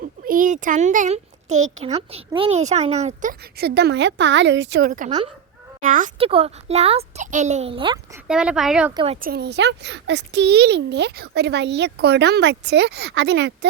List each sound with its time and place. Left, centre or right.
0.0 s a child's voice: right
8.3 s speech: centre
9.2 s a child's voice: right